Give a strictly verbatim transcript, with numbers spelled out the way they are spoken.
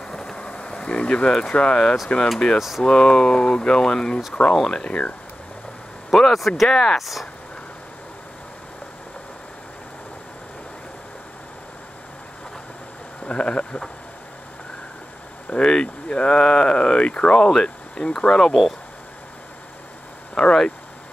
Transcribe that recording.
Gonna give that a try. That's gonna be a slow going. He's crawling it here. Put us the gas! There you go. He crawled it. Incredible. All right.